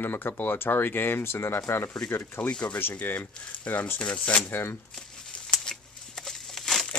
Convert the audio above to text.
Him a couple Atari games, and then I found a pretty good ColecoVision game that I'm just going to send him.